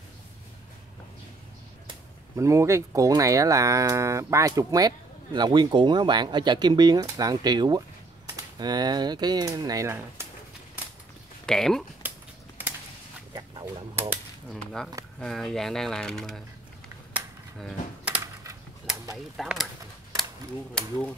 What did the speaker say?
Mình mua cái cuộn này là 30 mét là nguyên cuộn đó bạn, ở chợ Kim Biên á, là 1 triệu á. Cái này là kẽm. Cắt đầu làm hộp. Ừ, đó, vàng đang làm 7-8 mặt vuông, làm vuông.